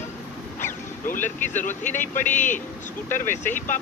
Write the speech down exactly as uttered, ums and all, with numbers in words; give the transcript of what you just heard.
Roller की जरूरत ही नहीं पड़ी, स्कूटर वैसे ही।